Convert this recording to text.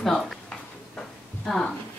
Milk.